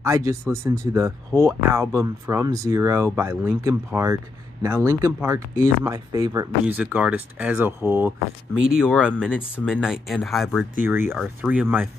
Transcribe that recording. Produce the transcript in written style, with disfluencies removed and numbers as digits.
I just listened to the whole album From Zero by Linkin Park. Now, Linkin Park is my favorite music artist as a whole. Meteora, Minutes to Midnight, and Hybrid Theory are three of my